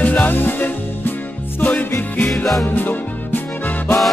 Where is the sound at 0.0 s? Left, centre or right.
Left.